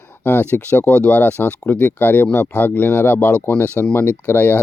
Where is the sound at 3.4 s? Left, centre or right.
Left.